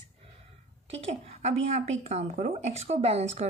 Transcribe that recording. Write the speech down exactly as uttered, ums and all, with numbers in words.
ठीक है। अब यहाँ पे एक काम करो, x को बैलेंस कर।